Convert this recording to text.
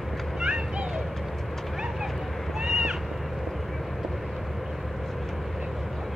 (no speech)